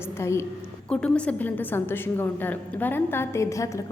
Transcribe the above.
వస్తాయి. కుటుంబ సభ్యులంతా సంతోషంగా ఉంటారు. వారంతా తీర్థయాత్రలకు.